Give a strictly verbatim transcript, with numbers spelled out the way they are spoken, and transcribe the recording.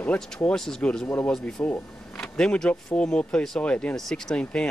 Well, that's twice as good as what it was before. Then we dropped four more P S I out down to sixteen pounds.